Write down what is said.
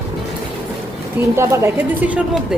তিনটা আবার রেখে দিছিস ওর মধ্যে।